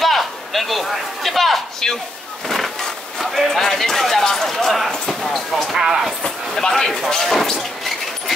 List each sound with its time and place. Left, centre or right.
0.0 s a man's voice: centre
2.4 s a sound: centre
3.2 s speech: centre
5.2 s basketball bounce: centre
5.8 s speech: centre
6.2 s speech: centre